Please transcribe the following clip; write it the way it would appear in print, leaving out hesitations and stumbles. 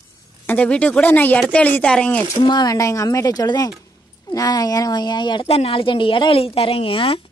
அந்த வீட்டுக்கு கூட நான் இடத்த எழுதி தரேங்க, சும்மா வேண்டாம். எங்கள் அம்மாட்ட சொல்லுதேன், நான் என் இடத்த 4 செண்டு இடம் எழுதி தரேங்க.